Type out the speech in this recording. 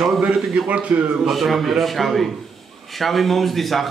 შავი ბერეტი გიყვართ ბატონო მერაბ? შავი მომზდის.